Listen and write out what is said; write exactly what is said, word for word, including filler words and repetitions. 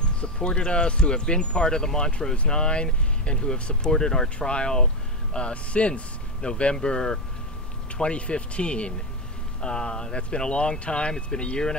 Supported us, who have been part of the Montrose Nine, and who have supported our trial uh, since November twenty fifteen. Uh, that's been a long time. It's been a year and a